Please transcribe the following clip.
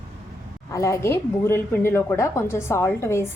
అలాగే బూరెల పిండిలో కూడా కొంచెం సాల్ట్ వేసి.